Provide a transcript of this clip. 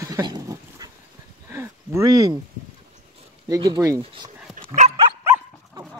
Bring. Take the bring.